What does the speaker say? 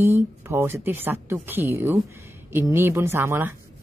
Positif 1Q. Ini pun samalah.